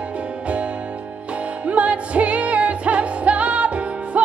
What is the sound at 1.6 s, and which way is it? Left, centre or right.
Music, right.